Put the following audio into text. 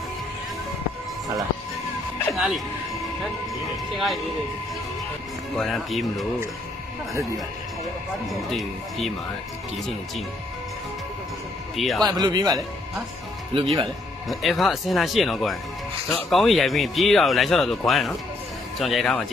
ဟာလား ငါလီဟမ်ရှင်ငါလီလေး ကွာနာပြေးမလို့ အဲ့ပြေးပါလေ မသိဘူးပြေးမှာပြေးချင်းကြည့်ပြေးတာ ကွာဘယ်လိုပြေးပါလဲဟမ်ဘယ်လိုပြေးပါလဲ အဲဖာအစင်လာရှိရနော်ကွာကျွန်တော်အကောင်းကြီးရိုက်ပြီးပြေးတာကိုလမ်းလျှောက်တာဆိုခွမ်းနော်ကျွန်တော်ရိုက်ထားမှာ။